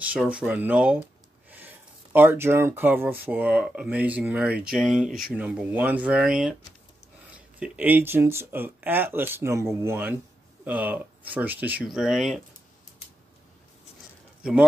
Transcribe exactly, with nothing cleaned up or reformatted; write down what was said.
Surfer Null. Artgerm cover for Amazing Mary Jane, issue number one variant. The Agents of Atlas number one, uh, first issue variant. The